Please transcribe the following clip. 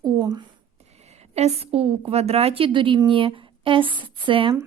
СО у квадраті дорівнює СЦ.